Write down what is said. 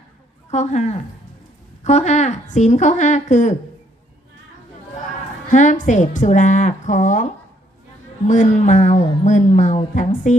ข้อ 5 ข้อ 5ศีลข้อ 5 คือ ห้ามเสพสุราของ มึนเมามึนเมาทั้งสิ้น